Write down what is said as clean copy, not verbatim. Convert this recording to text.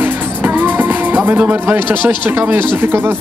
Mamy numer 26, czekamy jeszcze tylko na